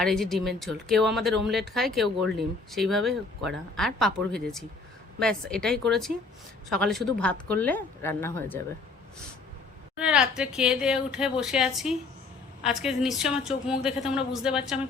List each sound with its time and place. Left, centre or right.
0.0 s speech: centre
10.0 s speech: centre